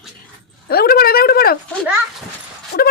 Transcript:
এবার উঠে পড়ো, এবার উঠে পড়ো। উঠে।